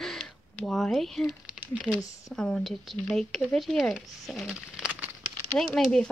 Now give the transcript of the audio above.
Why? Because I wanted to make a video, so I think maybe if